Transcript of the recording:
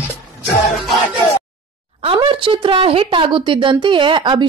Amar Chitra hit ಆಗುತ್ತಿದ್ದಂತೆಯೇ.